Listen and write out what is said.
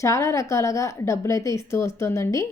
చాలా రకాలుగా డబ్బులు అయితే ఇస్తూ వస్తుందండి.